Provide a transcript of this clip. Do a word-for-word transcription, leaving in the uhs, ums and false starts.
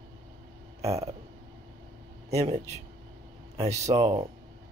uh, image I saw.